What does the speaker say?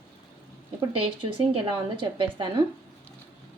ఇప్పుడు టేస్ట్ చూసి ఇంకెలా ఉందో చెప్పేస్తాను.